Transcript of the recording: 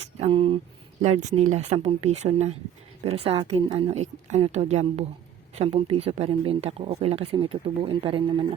Ang large nila, 10 piso na. Pero sa akin, ano to, jumbo. 10 piso pa rin benta ko. Okay lang kasi may tutubuin pa rin naman.